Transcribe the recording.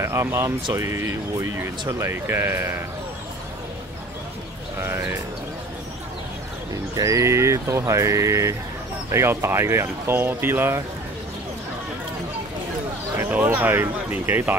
啱啱聚會完出嚟嘅，係年紀都係比較大嘅人多啲啦，睇到係年紀大。